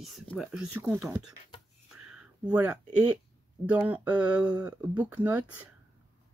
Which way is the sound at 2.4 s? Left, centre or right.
Centre.